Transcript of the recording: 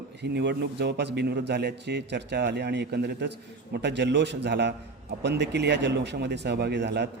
ही निवडणूक जवळपास बिनविरोध झाल्याची चर्चा आली आणि एकंदरीतच मोठा जल्लोष झाला. आपण देखील या जल्लोषामध्ये सहभागी झालात.